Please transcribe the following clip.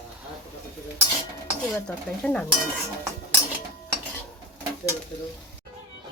এবার তরকারিটা নামিয়ে নেব।